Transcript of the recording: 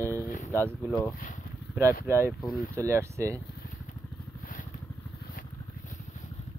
গাছগুলো প্রায় প্রায় ফুল চলে আসছে।